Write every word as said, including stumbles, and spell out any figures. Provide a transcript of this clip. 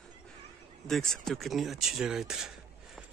देख सकते हो कितनी अच्छी जगह इधर।